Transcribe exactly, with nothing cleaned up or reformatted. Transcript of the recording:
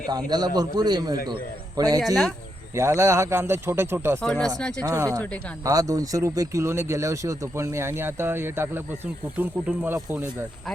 कांद्याला भरपूर हे मिळतो, पण याची याला हा कांदा छोटा छोटा असतो ना. हो, लसणाचे छोटे हा. छोटे कांदे. हा दोनशे रुपये किलोने गेल्या वर्षी होतो, पण आणि आता हे टाकल्यापासून कुठून कुठून मला फोन येतात.